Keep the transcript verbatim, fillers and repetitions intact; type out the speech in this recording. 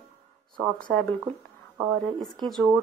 Soft सा है बिल्कुल। और इसके जो।